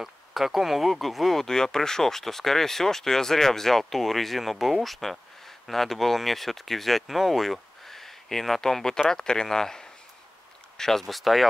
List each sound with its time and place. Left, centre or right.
0.0 s speech: centre